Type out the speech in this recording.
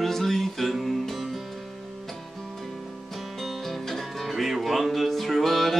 As Leithen. We wandered through our